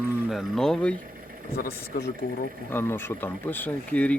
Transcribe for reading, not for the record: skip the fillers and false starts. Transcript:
Не новий. Зараз я скажу, якого року. А ну що там пише, який рік?